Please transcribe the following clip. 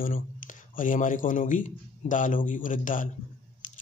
दोनों। और ये हमारी कौन होगी? दाल होगी, उड़द दाल।